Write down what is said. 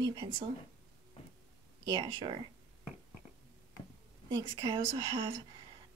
Me a pencil? Yeah, sure. Thanks. Can I also have